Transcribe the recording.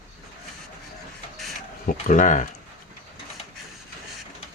มกรา